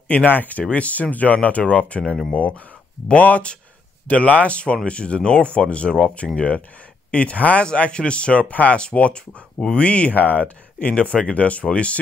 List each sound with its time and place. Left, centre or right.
0.1 s speech: left